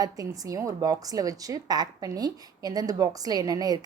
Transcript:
திங்ஸையும் ஒரு பாக்ஸில் வச்சு பேக் பண்ணி எந்தெந்த பாக்ஸில் என்னென்ன இருக்குது.